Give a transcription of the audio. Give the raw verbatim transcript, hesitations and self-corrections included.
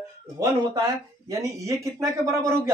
One होता है, यानी ये कितना के बराबर हो गया?